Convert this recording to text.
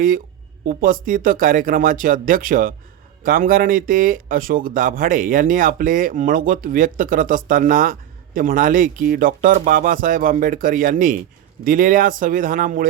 उपस्थित कार्यक्रमाचे अध्यक्ष कामगार नेते अशोक दाभाडे यांनी आपले मनोगत व्यक्त करत असताना ते म्हणाले की डॉक्टर बाबासाहेब आंबेडकर यांनी दिलेल्या संविधानामुळे.